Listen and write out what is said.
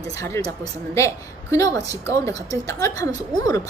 이제 자리를 잡고 있었는데 그녀가 집 가운데 갑자기 땅을 파면서 우물을.